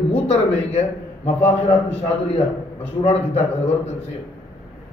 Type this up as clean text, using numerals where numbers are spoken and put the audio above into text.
மூத்தரம் வைங்க. மஃபாஹிராத்து ஷாதுலியா மஷூரான கிதாப், அது வருத்த விஷயம்.